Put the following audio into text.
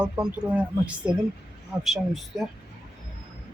Balkon turu yapmak istedim akşamüstü.